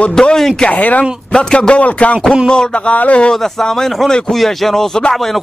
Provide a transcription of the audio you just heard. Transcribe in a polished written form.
Waddooyinka xidhan dadka gobolkan ku nool dhaqaalahooda saamayn xunay ku yeesheen, hoosudhac bayna.